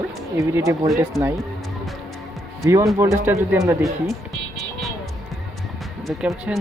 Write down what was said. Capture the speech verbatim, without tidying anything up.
AVDD voltage নাই। V one ভোল্টেজটা যদি আমরা দেখি, দেখতে পাচ্ছেন।